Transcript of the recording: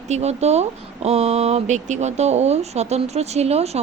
ব্যক্তিগত ও স্বতন্ত্র ছিল।